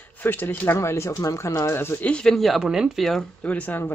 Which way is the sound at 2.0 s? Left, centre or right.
Centre.